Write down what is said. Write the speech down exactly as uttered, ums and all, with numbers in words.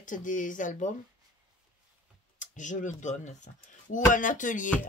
Des albums, je le donne ça. Ou un atelier.